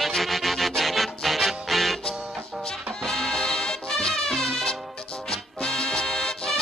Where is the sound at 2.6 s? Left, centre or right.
Centre.